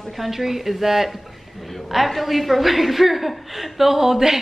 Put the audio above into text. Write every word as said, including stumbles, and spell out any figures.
The country is that I have to leave for work for the whole day.